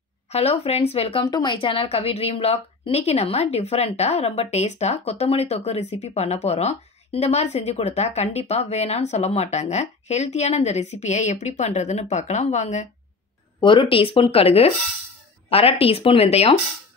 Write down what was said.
Hello friends, welcome to my channel Kavi dream vlog. இன்றைக்கி நம்ம டிஃப்ரெண்ட்டாக ரொம்ப டேஸ்ட்டாக கொத்தமல்லி தொக்கு ரெசிபி பண்ண போகிறோம். இந்த மாதிரி செஞ்சு கொடுத்தா கண்டிப்பாக வேணான்னு சொல்ல மாட்டாங்க. ஹெல்த்தியான இந்த ரெசிபியை எப்படி பண்ணுறதுன்னு பார்க்கலாம் வாங்க. 1 டீஸ்பூன் கடுகு, அரை டீஸ்பூன் வெந்தயம்.